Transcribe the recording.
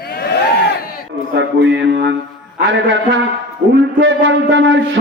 আরে বেটা, উল্টো পাল্টা নয়।